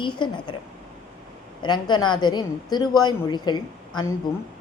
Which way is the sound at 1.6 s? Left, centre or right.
Centre.